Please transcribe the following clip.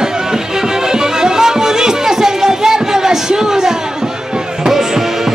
¿Cómo pudiste engañarme, basura?